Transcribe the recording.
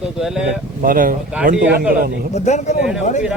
મારે 1 to 1 કરવાનું છે. બધાને કરવાનું મારે.